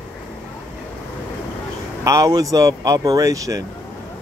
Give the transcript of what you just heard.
Hours of operation.